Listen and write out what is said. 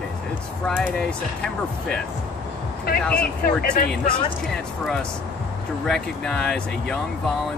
It's Friday, September 5th, 2014. This is a chance for us to recognize a young volunteer.